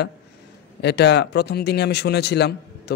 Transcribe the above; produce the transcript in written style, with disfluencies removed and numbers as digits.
এটা প্রথম দিনই আমি শুনেছিলাম, তো।